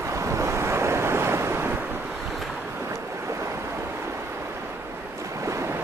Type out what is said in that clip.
(no speech)